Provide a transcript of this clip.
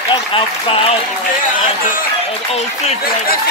That was Alpha Phi Alpha right there. That's 06 right there.